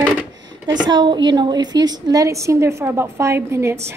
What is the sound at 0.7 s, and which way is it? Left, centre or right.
A woman's voice, right.